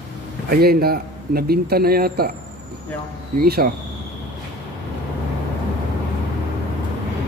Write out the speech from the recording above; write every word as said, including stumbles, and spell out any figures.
Ayay, na, nabinta na yata. Yeah. Yung isa.